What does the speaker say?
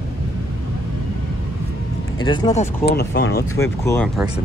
It doesn't look as cool on the phone. It looks way cooler in person.